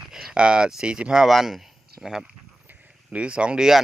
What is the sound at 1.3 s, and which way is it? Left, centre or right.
Speech, centre.